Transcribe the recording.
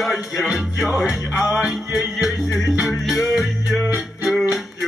Ай-яй-яй, ай-яй-яй-яй-яй-яй.